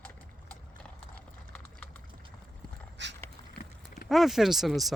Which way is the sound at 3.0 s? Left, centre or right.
Right.